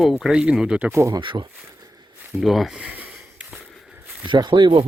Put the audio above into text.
Україну до такого, що до жахливого.